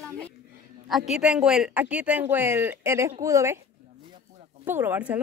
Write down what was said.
Aquí tengo el escudo, ¿ves? Puro Barcelona.